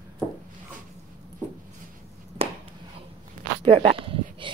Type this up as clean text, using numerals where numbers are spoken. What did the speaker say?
Be right back.